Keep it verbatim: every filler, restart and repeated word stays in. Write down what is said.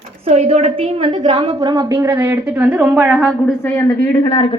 So இதோட theme வந்து கிராமப்புறம் அப்படிங்கிறத எடுத்துகிட்டு வந்து ரொம்ப அழகாக குடிசை, அந்த வீடுகளாக இருக்கட்டும்.